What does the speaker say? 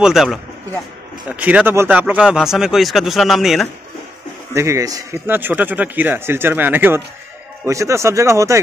बोलते हैं आप लोग? खीरा। खीरा तो बोलते हैं। आप लोग का भाषा में कोई इसका दूसरा नाम नहीं है ना? देखिए गाइस, इतना छोटा छोटा खीरा सिलचर में आने के बाद, वैसे तो सब जगह होता है।